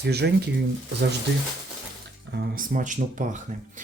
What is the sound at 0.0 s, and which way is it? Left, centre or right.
Speech, right.